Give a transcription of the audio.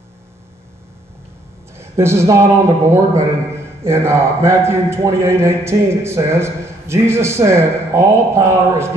This is not on the board, but in Matthew 28:18 it says, Jesus said, "All power is